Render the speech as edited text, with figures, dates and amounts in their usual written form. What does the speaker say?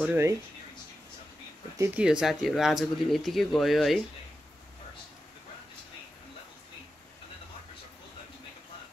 पऱ्यो है। त्यति हो साथीहरू, आजको दिन यतिकै गयो है।